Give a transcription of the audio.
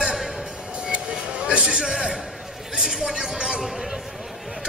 This is one you'll know.